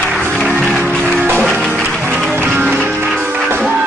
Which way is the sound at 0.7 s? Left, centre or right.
Centre.